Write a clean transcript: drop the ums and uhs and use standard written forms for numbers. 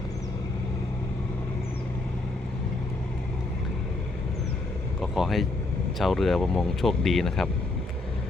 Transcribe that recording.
ก็ขอให้ชาวเรือประมงโชคดีนะครับ